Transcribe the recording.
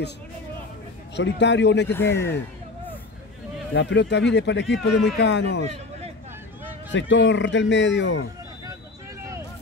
Solitario Nayedel. La pelota viene para el equipo de Moicanos. Sector del medio.